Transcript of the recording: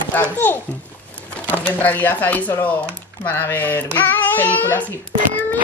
Aunque en realidad ahí solo van a ver películas y...